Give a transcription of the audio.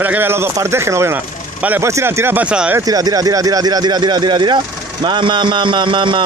Espera que vea las dos partes, que no veo nada. Vale, puedes tirar, tira para atrás, ¿eh? Tira, tira, tira, tira, tira, tira, tira, tira, tira. Más, más, más, más, más, más.